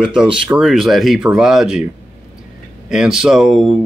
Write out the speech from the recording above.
With those screws that he provides you. And so